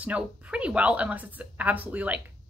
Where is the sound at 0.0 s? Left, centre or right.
Right.